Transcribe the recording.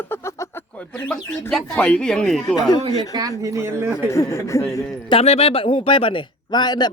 ข่อยเป็นบักยักษ์ข่อยก็ยังหนีตัว เหตุการณ์ที่นี่เลย จำได้ไปบัดหูไปบัดนี่ว่า